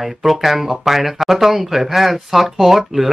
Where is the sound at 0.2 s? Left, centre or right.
Centre.